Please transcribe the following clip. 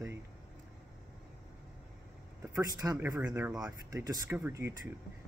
The first time ever in their life, they discovered YouTube.